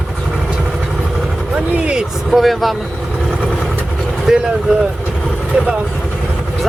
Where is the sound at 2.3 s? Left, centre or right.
Centre.